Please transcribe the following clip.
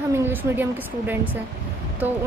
हम English medium के students हैं, तो।